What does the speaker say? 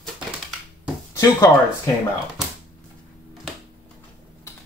Two cards came out.